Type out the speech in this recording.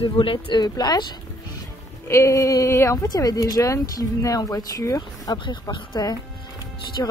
De Volette plage. Et en fait, il y avait des jeunes qui venaient en voiture, après ils repartaient. Ensuite, il y